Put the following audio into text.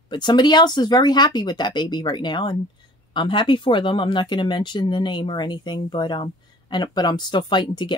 But somebody else is very happy with that baby right now, and I'm happy for them. I'm not going to mention the name or anything, but I'm still fighting to get